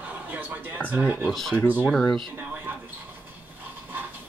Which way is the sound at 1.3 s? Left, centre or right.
Centre.